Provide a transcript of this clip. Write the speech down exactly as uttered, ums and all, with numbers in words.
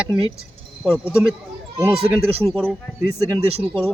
এক মিনিট করো। প্রথমে পনেরো সেকেন্ড থেকে শুরু করো, তিরিশ সেকেন্ড দিয়ে শুরু করো।